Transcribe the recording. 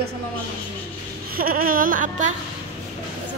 Sama mama. Mama apa?